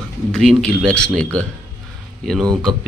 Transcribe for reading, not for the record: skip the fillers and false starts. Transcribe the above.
Green ಕಿಲ್ಬ್ಯಾಕ್ snake ಏನೋ ಕಪ್ಪೆ.